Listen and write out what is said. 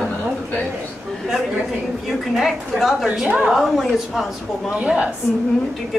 You connect with others in the loneliest possible moment. Yes. To get